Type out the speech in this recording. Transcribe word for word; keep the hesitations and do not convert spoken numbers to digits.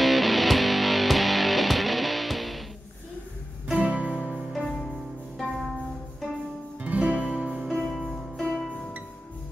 (no speech)